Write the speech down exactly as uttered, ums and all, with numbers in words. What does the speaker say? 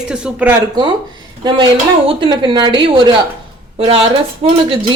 சூப்பராக இருக்கும். நம்ம எல்லாம் ஊற்றின பின்னாடி ஒரு ஒரு அரை ஸ்பூனுக்கு.